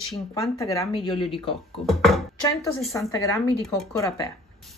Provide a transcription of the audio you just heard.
50 g di olio di cocco, 160 g di cocco rapè.